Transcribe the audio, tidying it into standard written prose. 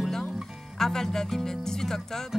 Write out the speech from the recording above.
Roulant, à Val-David le 18 octobre.